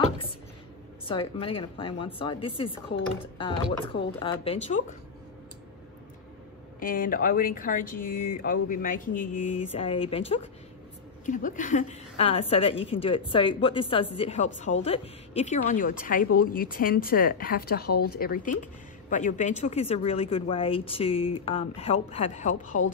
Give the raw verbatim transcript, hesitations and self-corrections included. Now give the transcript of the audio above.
So I'm only gonna play on one side. This is called uh, what's called a bench hook. And I would encourage you, I will be making you use a bench hook. You can have a look, uh, so that you can do it. So what this does is it helps hold it. If you're on your table, you tend to have to hold everything, but your bench hook is a really good way to um, help have help hold.